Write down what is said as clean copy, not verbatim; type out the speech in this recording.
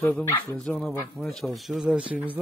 Yaşadığımız sürece ona bakmaya çalışıyoruz. Her şeyimizde.